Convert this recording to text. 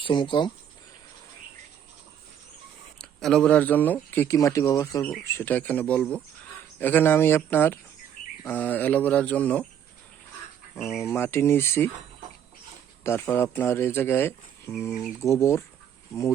কম। অ্যালোভেরার জন্য কী কী মাটি ব্যবহার করব সেটা এখানে বলবো। এখানে আমি আপনার অ্যালোভেরার জন্য মাটি নিয়েছি। তারপর আপনার এই জায়গায় গোবর।